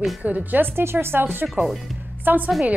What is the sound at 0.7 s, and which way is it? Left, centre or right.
Speech, right.